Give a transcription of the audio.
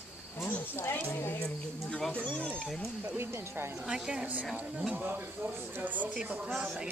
Oh, are you gonna get your You're welcome. Table? But we've been trying. I guess. I don't know. It's tablecloth, I